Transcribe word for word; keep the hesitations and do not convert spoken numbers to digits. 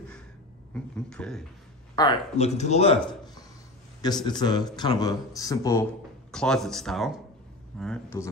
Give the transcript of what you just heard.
Okay. All right, looking to the left. Guess it's a kind of a simple closet style. All right, those are.